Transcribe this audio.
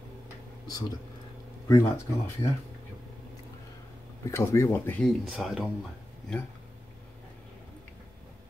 So the green light's gone off, yeah? Yep. Because we want the heating side only, yeah?